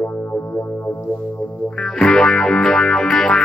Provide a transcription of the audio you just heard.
(no speech)